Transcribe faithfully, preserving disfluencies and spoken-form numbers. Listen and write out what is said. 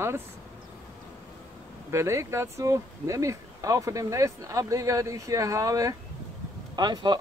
Als Beleg dazu nehme ich auch von dem nächsten Ableger, den ich hier habe, einfach.